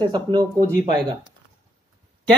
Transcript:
सपनों को जी पाएगा।